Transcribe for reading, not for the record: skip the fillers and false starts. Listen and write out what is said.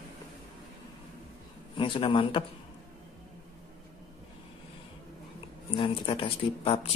Ini sudah mantap. Dan kita tes di PUBG.